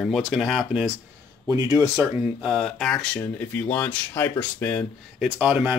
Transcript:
And what's going to happen is when you do a certain action, if you launch Hyperspin, it's automatically